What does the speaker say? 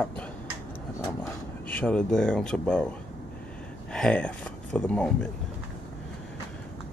I'm gonna shut it down to about half for the moment.